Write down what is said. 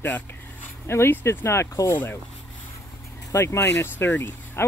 Stuck. At least it's not cold out. Like minus 30. I